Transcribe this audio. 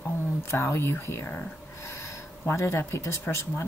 own value here. Why did I pick this person? Why